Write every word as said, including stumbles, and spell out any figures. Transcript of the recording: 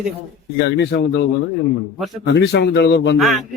ಈಗ ಅಗ್ನಿಶಾಮಕ ದಳ ಬಂದ್ರೆ ಏನ್ ಮಾಡಿ? ಅಗ್ನಿಶಾಮಕ ದಳದವ್ರು ಬಂದು.